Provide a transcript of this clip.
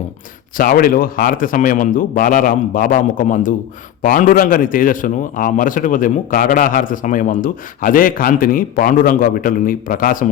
చావడిలో హారతి సమయమందు బాలారాం బాబా ముఖమందు పాండురంగని తేజస్సును, ఆ మరుసటి ఉదయము కాగడాహారతి సమయమందు అదే కాంతిని పాండురంగ విఠలుని ప్రకాశము.